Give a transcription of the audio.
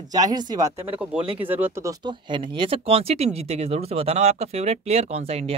जाहिर सी बात है, मेरे को बोलने की जरूरत तो दोस्तों है नहीं। ऐसे कौन सी टीम जीतेगी जरूर से बताना, और आपका फेवरेट प्लेयर कौन सा इंडिया।